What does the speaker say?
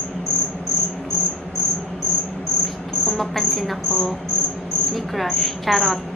Gusto ko mapansin ako ni crush. Charot.